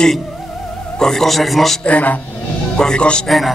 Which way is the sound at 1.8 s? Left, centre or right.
Left.